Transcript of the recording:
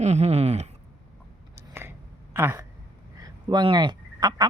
อ่ะ ว่าไง อัพอัพ